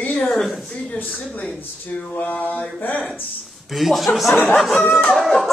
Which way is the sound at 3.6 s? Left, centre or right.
Centre.